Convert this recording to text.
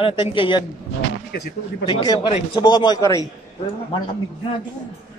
Ano, 10K yan. Kasi ito, di ba? 10K yung karay. Subukan mo kay karay. Malamig na doon.